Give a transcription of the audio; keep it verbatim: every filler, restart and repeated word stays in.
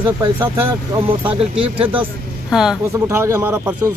पैसा था और मोटरसाइकिल टीप थे दस, हाँ। वो सब उठा के हमारा परचून।